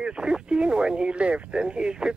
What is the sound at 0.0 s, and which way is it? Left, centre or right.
Speech, right.